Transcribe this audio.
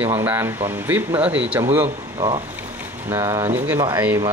Hoàng đàn, còn VIP nữa thì trầm hương. Đó là những cái loại mà.